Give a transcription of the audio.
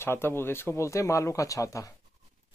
छाता बोलते हैं इसको, बोलते हैं मालो का छाता।